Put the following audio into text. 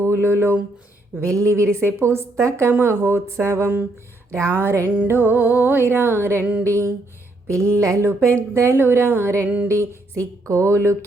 స్కూలులో వెల్లి విరిసే పుస్తక మహోత్సవం. రారండోయ్ రారండి, పిల్లలు పెద్దలు రారండి, సిక్కోలు.